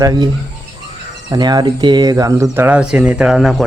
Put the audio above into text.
આવીએ. અને આ રીતે ગામનું તળાવ છે ને તળાવના.